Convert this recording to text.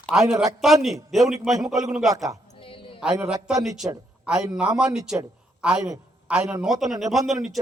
ఆయన రక్తాన్ని, దేవునికి మహిమ కలుగును గాక. ఆయన రక్తాన్ని ఇచ్చాడు, ఆయన నామాన్ని ఇచ్చాడు, ఆయన నూతన నిబంధనని ఇచ్చాడు.